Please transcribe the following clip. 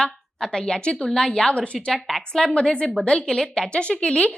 आता याची तुलना या वर्षीच्या टॅक्स स्लॅबमध्ये जे बदल केले त्याच्याशी केली.